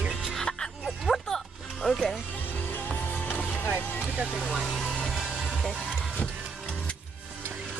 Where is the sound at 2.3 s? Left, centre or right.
Left.